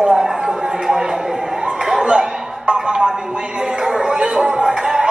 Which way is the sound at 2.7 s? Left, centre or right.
Centre.